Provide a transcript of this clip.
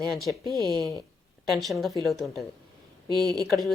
అని చెప్పి టెన్షన్గా ఫీల్ అవుతూ ఉంటుంది. ఇక్కడ.